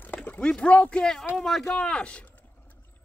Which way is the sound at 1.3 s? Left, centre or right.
Centre.